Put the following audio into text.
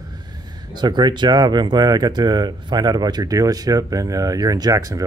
So great job. I'm glad I got to find out about your dealership, and you're in Jacksonville.